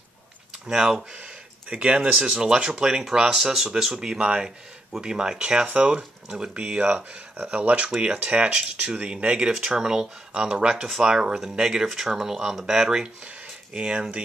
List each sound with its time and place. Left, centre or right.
0.7 s speech: centre
1.1 s speech: right
2.1 s speech: centre
4.2 s speech: right